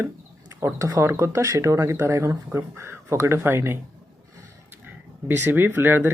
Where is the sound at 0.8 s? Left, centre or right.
Right.